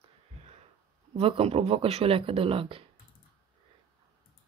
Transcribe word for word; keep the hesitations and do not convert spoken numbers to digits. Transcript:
Văd că îmi provoacă și o leacă de lag.